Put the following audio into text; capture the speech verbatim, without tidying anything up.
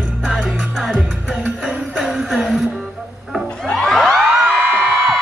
ตาดึงตาดึงตึงตึงตึงตึง